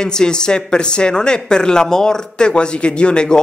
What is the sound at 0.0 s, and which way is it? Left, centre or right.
A man's voice, centre.